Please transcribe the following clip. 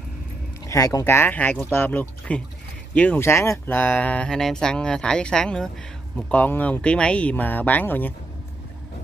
Hai con cá, hai con tôm luôn. Dưới hồi sáng á, là hai anh em săn thả giấc sáng nữa, một con 1 ký mấy gì mà bán rồi nha.